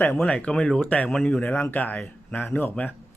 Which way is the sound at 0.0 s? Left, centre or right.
Left.